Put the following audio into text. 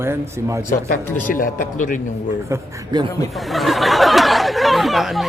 Yan, si Magic. So tatlo sila, tatlo rin yung word. Ganun. May paano.